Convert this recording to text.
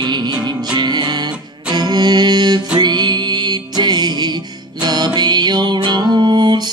Changing every day. Love me your own.